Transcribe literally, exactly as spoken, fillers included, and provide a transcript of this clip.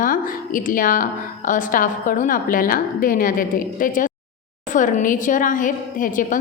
इथल्या स्टाफकडून आपल्याला देण्यात येते. त्याच्या फर्निचर आहेत, ह्याचे पण.